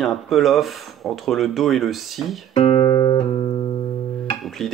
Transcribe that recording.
Un pull-off entre le Do et le Si. Donc l'idée